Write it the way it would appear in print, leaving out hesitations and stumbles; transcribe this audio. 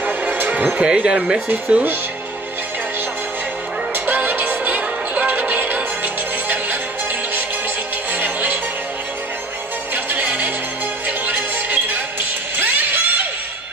Okay, you got a message to it? Denne artisten kommer til å bli en viktig stemme i norsk musikk fremover. Gratulerer til årets Urørt. Rainbow!